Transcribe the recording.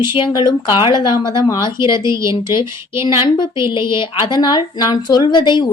விஷயங்களும் காலதாமதம் ஆகிறது என்று. என் அன்பு பிள்ளையே, அதனால் நான் சொல்வதை